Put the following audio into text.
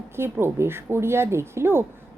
প্রবেশ করিয়া দেখিল।